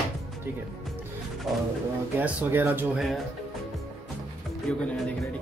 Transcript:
ठीक है। और गैस वगैरह जो है ये कोई नया देख रहे हैं।